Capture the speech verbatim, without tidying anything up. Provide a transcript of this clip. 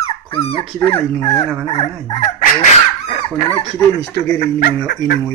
こんな綺麗な犬はなかなかないね。こんな綺麗にしとける犬が犬。